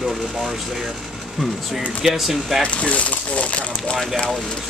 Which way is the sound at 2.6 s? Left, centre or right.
Left.